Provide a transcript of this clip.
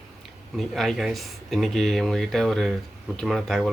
Hi guys, இன்றைக்கி உங்ககிட்ட ஒரு முக்கியமான தகவல்.